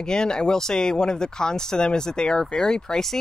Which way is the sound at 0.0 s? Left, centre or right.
Left.